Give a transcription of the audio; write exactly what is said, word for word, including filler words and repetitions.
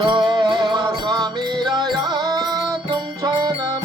स्वामी राया तुमच्या.